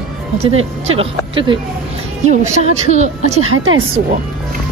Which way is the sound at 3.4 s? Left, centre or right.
Right.